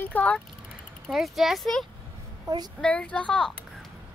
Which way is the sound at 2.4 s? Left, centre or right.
Right.